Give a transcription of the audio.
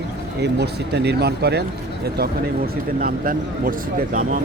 এই মসজিদটা নির্মাণ করেন। তখন এই মসজিদের নাম দেন মসজিদে গামামা।